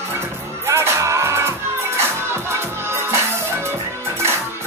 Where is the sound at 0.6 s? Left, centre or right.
Right.